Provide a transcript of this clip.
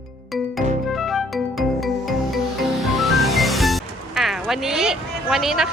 วันนี้นะ